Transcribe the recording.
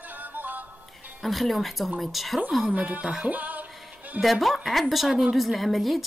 غنخليهم حتى هما يتشحروا. ها هما دو طاحوا. دابا عاد باش غادي ندوز العملية.